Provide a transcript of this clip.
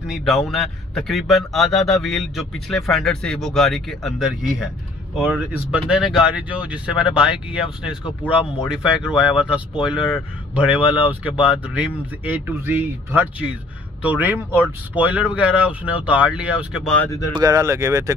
इतनी डाउन है, तकरीबन आधा आधा व्हील जो पिछले फेंडर से वो गाड़ी के अंदर ही है। और इस बंदे ने गाड़ी जो जिससे मैंने बाय की है उसने इसको पूरा मॉडिफाई करवाया हुआ था, स्पॉइलर भरे वाला, उसके बाद RIMS A to Z हर चीज़। तो रिम और स्पॉइलर वगैरह उसने उतार लिया। उसके बाद इधर वगैरह लगे हुए थे।